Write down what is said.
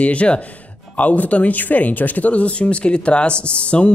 Seja algo totalmente diferente. Eu acho que todos os filmes que ele traz são